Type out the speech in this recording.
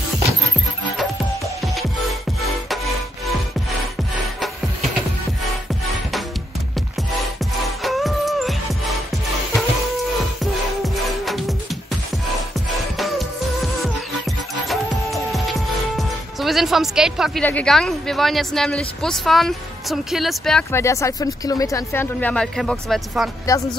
So, wir sind vom Skatepark wieder gegangen. Wir wollen jetzt nämlich Bus fahren zum Killesberg, weil der ist halt 5 Kilometer entfernt und wir haben halt keinen Bock, so weit zu fahren. Da sind